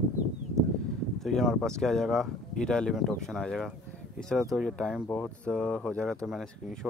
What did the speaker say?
तो ये हमारे पास क्या आ जाएगा, इरेलीवेंट ऑप्शन आ जाएगा। इस तरह तो ये टाइम बहुत हो जाएगा, तो मैंने स्क्रीनशॉट।